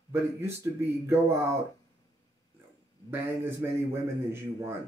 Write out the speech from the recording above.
But it used to be go out, bang as many women as you want.